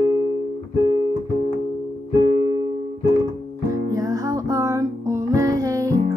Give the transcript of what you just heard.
Jouw arm om me heen.